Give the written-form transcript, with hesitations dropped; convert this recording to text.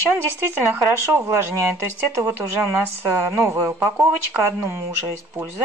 Он действительно хорошо увлажняет. То есть это вот уже у нас новая упаковочка, одну мы уже используем.